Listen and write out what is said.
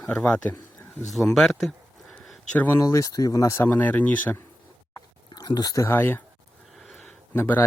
Рвати з ломберти червонолистої, вона саме найраніше достигає, набирає.